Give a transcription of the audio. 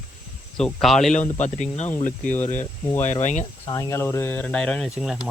So காலையில் வந்து பார்த்துட்டிங்கன்னா உங்களுக்கு ஒரு 3000 ரூபாய்ங்க, சாயங்காலம் ஒரு 2000 ரூபாய்னு வச்சுங்களேன்.